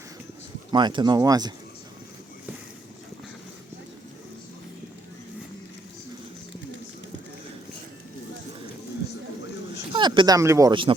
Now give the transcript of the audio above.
Майте на увазі. А підемо ліворуч на.